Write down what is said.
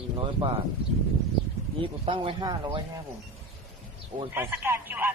100 บาท นี่กูตั้งไว้ 500 ครับผม โอนไป เทศกาล QR.